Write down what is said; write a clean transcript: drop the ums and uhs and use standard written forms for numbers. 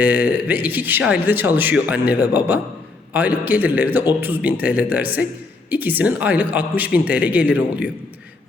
Ve iki kişi ailede çalışıyor, anne ve baba. Aylık gelirleri de 30.000 TL dersek ikisinin aylık 60.000 TL geliri oluyor.